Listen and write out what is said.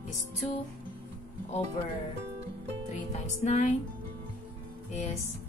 is 2 over 3 times 9 is